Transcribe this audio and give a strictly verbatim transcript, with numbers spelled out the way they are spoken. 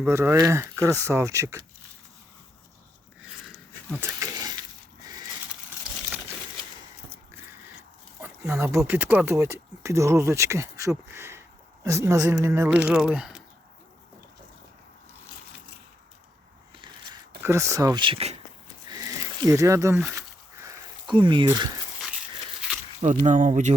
Набирає красавчик. Отакий. От, треба було підкладувати під грузочки, щоб на землі не лежали. Красавчик. І рядом кумір. Одна, мабуть,